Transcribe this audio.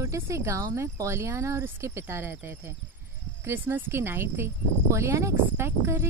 छोटे से गांव में पॉलियाना और उसके पिता रहते थे। क्रिसमस की नाइट थी। पॉलियाना एक्सपेक्ट कर रही